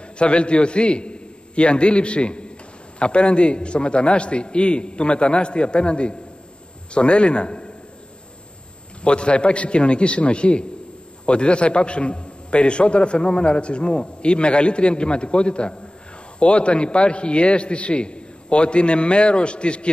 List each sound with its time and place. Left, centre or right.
0.2 s a man's voice: left
9.0 s a man's voice: left